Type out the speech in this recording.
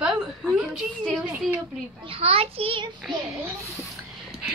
Who do you think? Still see your blueberry. How do you think?